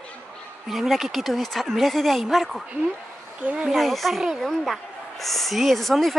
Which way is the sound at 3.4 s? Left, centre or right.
Centre.